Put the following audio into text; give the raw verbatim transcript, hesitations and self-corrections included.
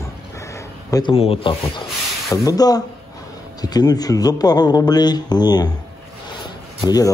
Поэтому вот так вот. Как бы да, такие, ну что, за пару рублей? Не. Где-то.